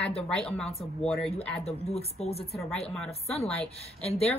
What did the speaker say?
Add the right amounts of water, you expose it to the right amount of sunlight, and therefore